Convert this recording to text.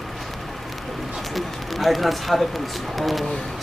아이들 한 400번 있어요.